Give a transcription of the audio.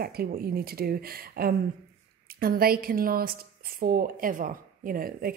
Exactly what you need to do. And they can last forever. You know, they